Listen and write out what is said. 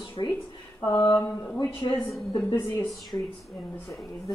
Street, which is the busiest street in the city. It's the